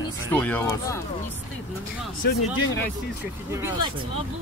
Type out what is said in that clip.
Что я вас? Не стыдно вам. Сегодня день Российской Федерации.